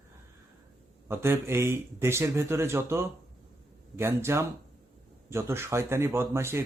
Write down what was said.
অতএব এই দেশের ভেতরে যত গ্যাঞ্জাম, যত শয়তানি বদমাইশি।